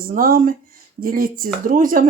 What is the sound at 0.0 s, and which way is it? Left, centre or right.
Speech, right.